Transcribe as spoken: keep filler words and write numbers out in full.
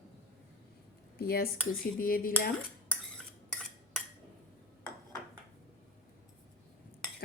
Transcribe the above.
পেঁয়াজ কুচি দিয়ে দিলাম।